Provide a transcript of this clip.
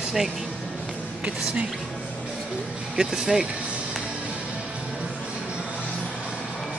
Snake. Get the snake. Get the snake.